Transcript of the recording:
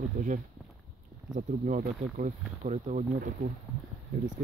Protože zatrubňovat jakékoliv koryto vodního toku je vždycky.